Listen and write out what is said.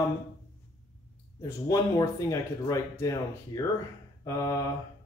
There's one more thing I could write down here.